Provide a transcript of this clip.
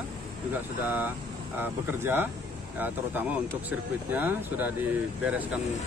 Juga sudah bekerja, terutama untuk sirkuitnya sudah dibereskan.